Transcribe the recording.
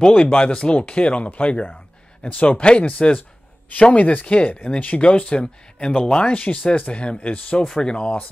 Bullied by this little kid on the playground. And so Peyton says, "Show me this kid." And then she goes to him, and the line she says to him is so friggin' awesome.